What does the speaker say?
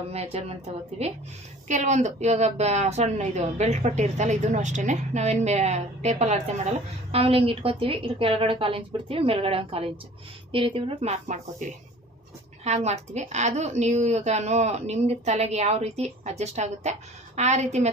Measurement ತಗೋತೀವಿ. ಕೆಲವೊಂದು ಇವಾಗ ಸಣ್ಣ ಇದು ಬೆಲ್ಟ್ ಪಟ್ಟಿ ಇರುತ್ತಲ್ಲ, ಇದನ್ನು ಅಷ್ಟೇ, ನಾವೇನು ಟೇಪಲ್ಲಿ ಅಳತೆ ಮಾಡಲ್ಲ. ಆಮೇಲೆ ಹಿಂಗೆ ಇಟ್ಕೋತೀವಿ, ಇಲ್ಲಿ ಕೆಳಗಡೆ ಕಾಲು ಇಂಚ್ ಬಿಡ್ತೀವಿ, ಮೇಲ್ಗಡೆ ಒಂದು ಕಾಲು ಇಂಚು, ಈ ರೀತಿ ಬಿಟ್ಬಿಟ್ಟು ಮಾರ್ಕ್ ಮಾಡ್ಕೋತೀವಿ. ಹಾಗೆ ಮಾಡ್ತೀವಿ. ಅದು ನೀವು ಇವಾಗ ನಿಮಗೆ ತಲೆಗೆ ಯಾವ ರೀತಿ ಅಡ್ಜಸ್ಟ್ ಆಗುತ್ತೆ ಆ ರೀತಿ.